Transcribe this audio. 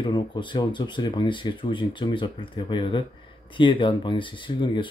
T로 놓고 세운 접선의 방정식에 주어진 점의 좌표를 대입하여 t에 대한 방정식 실근의 개수.